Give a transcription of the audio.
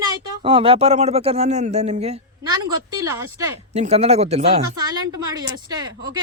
ಆಯ್ತು? ಹಾಂ, ವ್ಯಾಪಾರ ಮಾಡ್ಬೇಕಾದ್ರೆ ನಾನೇ ಅಂದೆ ನಿಮಗೆ. ನನ್ಗೆ ಗೊತ್ತಿಲ್ಲ ಅಷ್ಟೇ. ನಿಮ್ಗೆ ಕನ್ನಡ ಗೊತ್ತಿಲ್ವಾ? ಸ್ವಲ್ಪ ಸೈಲೆಂಟ್ ಮಾಡಿ ಅಷ್ಟೇ, ಓಕೆ.